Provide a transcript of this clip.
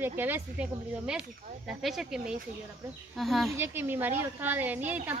Que a veces te ha cumplido meses, la fecha que me hice yo la prueba. Ajá. Entonces, ya que mi marido acaba de venir y